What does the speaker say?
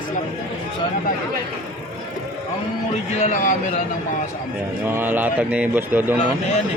Ang original na camera ng mga Samsung. Ayan, yung mga latag ni Boss Dodong, no? Ano yan eh.